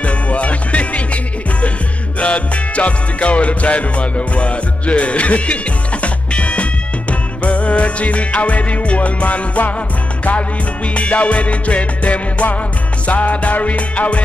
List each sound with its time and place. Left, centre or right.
0.0 s music: left
11.0 s music: left